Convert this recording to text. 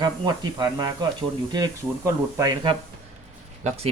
ครับงวดที่ผ่านมาก็ชนอยู่ที่เลข0ก็หลุดไปนะครับ หลักสิบ